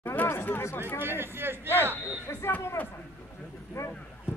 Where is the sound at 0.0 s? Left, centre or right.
Left.